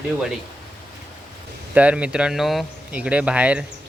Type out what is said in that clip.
वडे. तर मित्रांनो, इकडे बाहेर.